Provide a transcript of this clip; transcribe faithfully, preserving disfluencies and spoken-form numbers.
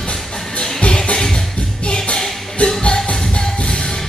It ain't, it ain't too much.